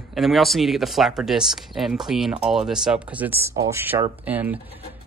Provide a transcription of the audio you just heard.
And then we also need to get the flapper disc and clean all of this up because it's all sharp and